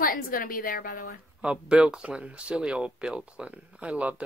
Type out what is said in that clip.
Clinton's gonna be there, by the way. Oh, Bill Clinton. Silly old Bill Clinton. I love that.